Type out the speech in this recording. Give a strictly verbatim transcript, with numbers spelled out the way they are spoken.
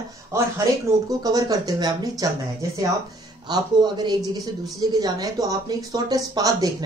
और हर एक नोड को कवर करते हुए आपने चलना है। जैसे आप आपको अगर एक जगह से दूसरी जगह जाना है तो आपने एक शॉर्टेस्ट पाथ देखना।